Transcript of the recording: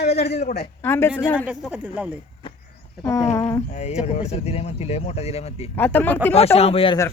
झाड दिलं कुठे? आंब्याचं झाड. आंब्याचं तो कधी लावलंय. हा. एवढं एवढं तर दिलंय म्हणते, लय मोठा दिलाय म्हणते. आता मग ते मोठं. 500 आंबा यायला.